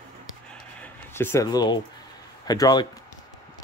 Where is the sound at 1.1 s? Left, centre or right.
Centre.